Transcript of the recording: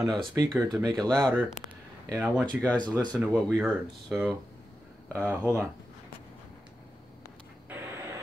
A speaker to make it louder, and I want you guys to listen to what we heard. So hold on.